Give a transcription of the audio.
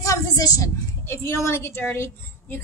Composition. If you don't want to get dirty, you